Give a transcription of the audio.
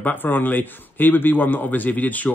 But for Onneley, he would be one that obviously if he did short